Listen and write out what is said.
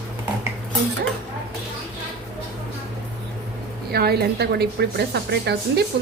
ఇంకా ఈ ఆయిల్ అంతా కూడా ఇప్పుడిప్పుడే సపరేట్ అవుతుంది.